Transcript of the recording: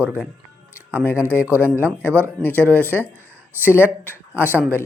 করবেন। আমি এখান থেকে করে নিলাম। এবার নিচে রয়েছে সিলেক্ট আসাম ভ্যালি।